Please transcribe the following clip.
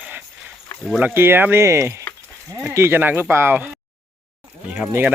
ดูลักกี้นะครับนี่ ลักกี้จะหนักหรือเปล่า นี่ครับนี่ก็